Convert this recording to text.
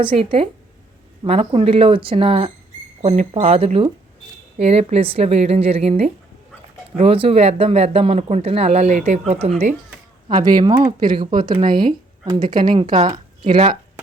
అయితే మన కుండీలో వచ్చిన కొన్ని పాదులు వేరే ప్లేస్లో వేయడం జరిగింది. రోజు వేద్దాం వేద్దాం అనుకుంటేనే అలా లేట్ అయిపోతుంది. అవేమో పెరిగిపోతున్నాయి. అందుకని ఇంకా ఇలా.